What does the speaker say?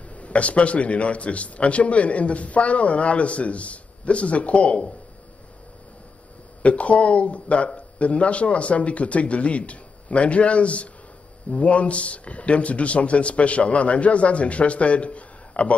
Especially in the Northeast. And Chamberlain, in the final analysis, this is a call that the National Assembly could take the lead. Nigerians want them to do something special. Now, Nigerians aren't interested about